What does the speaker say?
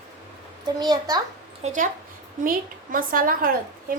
तर मी आता ह्याच्यात मीठ, मसाला, हळद हे.